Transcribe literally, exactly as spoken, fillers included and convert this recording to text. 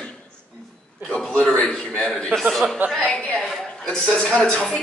obliterate humanity. So Right, yeah, yeah. it's, it's kind of tough.